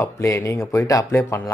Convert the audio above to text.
Apply, நீங்கள் போயிட்டு apply பண்ணலாம்.